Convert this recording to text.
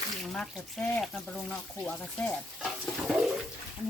ปิ้งมักแซ่บๆ นะปะลุงเนาะ ขั่วก็แซ่บ อัน